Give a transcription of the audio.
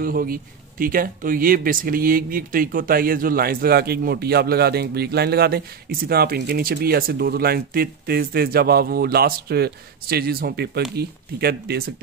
होगी, ठीक है। तो ये बेसिकली ये भी एक तरीका होता है, ये जो लाइंस लगा के एक मोटी आप लगा दें, एक बारीक लाइन लगा दें। इसी तरह आप इनके नीचे भी ऐसे दो दो लाइन तेज़ तेज़ जब आप वो लास्ट स्टेजेस हों पेपर की, ठीक है, दे सकते।